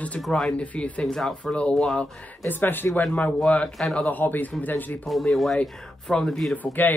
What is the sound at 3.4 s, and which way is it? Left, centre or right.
Speech, centre.